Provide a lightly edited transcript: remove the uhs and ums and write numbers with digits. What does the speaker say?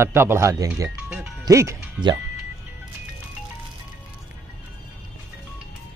भत्ता बढ़ा देंगे। ठीक है, जाओ।